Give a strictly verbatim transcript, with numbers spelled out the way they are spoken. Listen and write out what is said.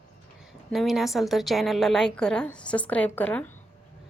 नवीन असाल तर चॅनलला लाईक करा, सबस्क्राईब करा.